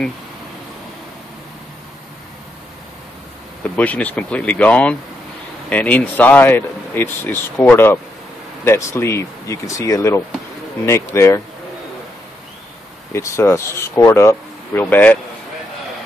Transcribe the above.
The bushing is completely gone, and inside it's scored up. That sleeve, you can see a little nick there. It's scored up real bad.